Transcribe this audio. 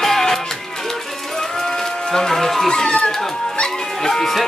Come, Nechki, come. Nechki, sit.